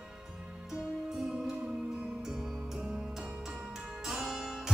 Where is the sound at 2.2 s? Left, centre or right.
Centre.